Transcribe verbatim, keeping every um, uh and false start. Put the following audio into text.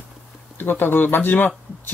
뜨겁다. 그 만지지 마.